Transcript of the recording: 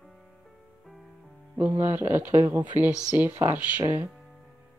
Bunlar toyuğun filesi, farşı.